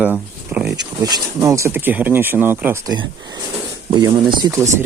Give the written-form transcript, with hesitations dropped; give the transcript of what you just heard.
Троєчка, бачите. Ну, але це такі гарніші на окрас то є. Бо є в мене світло.